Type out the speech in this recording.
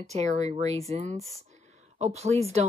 Reasons. Oh, please don't.